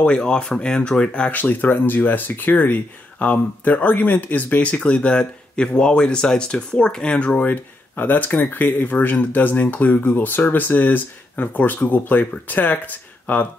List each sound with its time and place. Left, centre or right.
0.0 s speech: centre
1.3 s speech: left